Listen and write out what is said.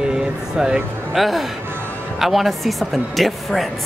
It's like, I want to see something different.